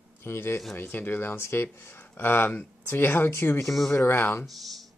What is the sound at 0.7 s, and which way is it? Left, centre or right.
Speech, left.